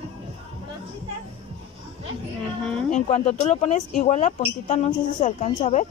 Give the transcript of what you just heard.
En cuanto tú lo pones, igual la puntita, no sé si se alcanza a ver.